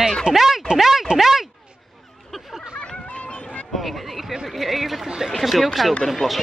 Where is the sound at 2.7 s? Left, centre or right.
Left.